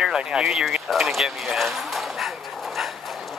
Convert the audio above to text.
I knew you were gonna get me, man.